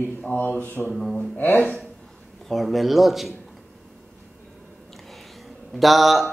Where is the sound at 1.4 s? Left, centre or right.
Left.